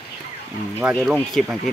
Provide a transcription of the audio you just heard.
ว่าจะลงคลิปให้พี่